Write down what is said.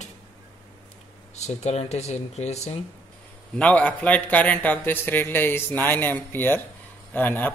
So current is increasing. Now applied current of this relay is 9 ampere and